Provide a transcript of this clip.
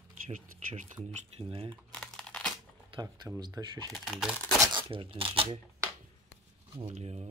Çırt çırtın üstüne taktığımızda şu şekilde gördüğünüz gibi oluyor.